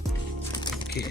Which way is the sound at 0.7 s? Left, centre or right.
Centre.